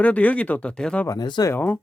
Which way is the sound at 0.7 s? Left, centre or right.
Centre.